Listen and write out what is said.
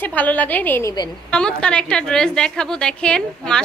ভালো লাগলে নিয়ে নেবেন। চমৎকার একটা ড্রেস দেখাবো, দেখেন।